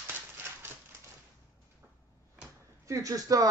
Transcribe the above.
Future Star.